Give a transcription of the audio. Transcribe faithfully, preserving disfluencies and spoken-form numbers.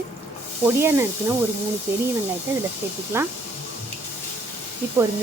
பொடியாக நறுக்குனா ஒரு மூணு பெரிய வெங்காயத்தை இதில் சேர்த்துக்கலாம். இப்போ ஒரு.